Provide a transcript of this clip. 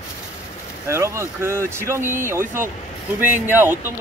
자, 여러분, 그 지렁이 어디서 구매했냐, 어떤